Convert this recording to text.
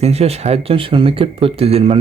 360 জন শ্রমিকের প্রতিদিন মানে।